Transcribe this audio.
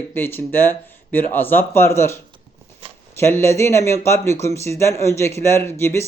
İçinde bir azap vardır. Kellezine min kablikum, sizden öncekiler gibi.